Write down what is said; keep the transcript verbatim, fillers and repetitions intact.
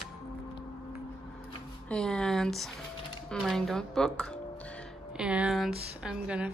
And my notebook, and I'm gonna